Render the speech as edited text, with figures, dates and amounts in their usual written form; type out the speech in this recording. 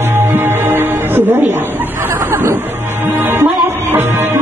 सुधारल्या. मळ्यात.